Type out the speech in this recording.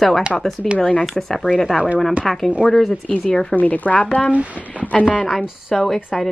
So I thought this would be really nice to separate it that way when I'm packing orders, it's easier for me to grab them. And then I'm so excited.